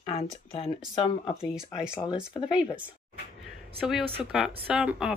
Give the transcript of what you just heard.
And then some of these ice lollies for the favours. So we also got some of